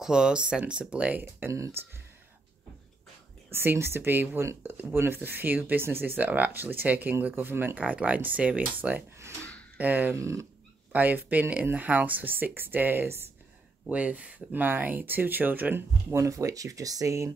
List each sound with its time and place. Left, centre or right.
0.0 s speech: centre
1.2 s speech: right
3.5 s speech: right
7.8 s speech: right
10.1 s speech: right
10.9 s speech: right
13.8 s speech: right
16.1 s speech: right